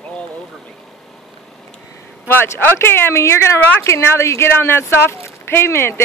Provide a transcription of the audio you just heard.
All over me. Watch. Okay, Emmy, you're going to rock it now that you get on that soft pavement.